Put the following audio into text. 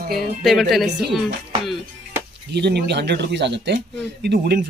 Table tennis. ಇದು ನಿಮಗೆ ₹100 ಆಗುತ್ತೆ. ಇದು ವುಡನ್.